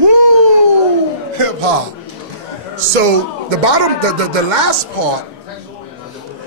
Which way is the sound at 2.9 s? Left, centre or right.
Right.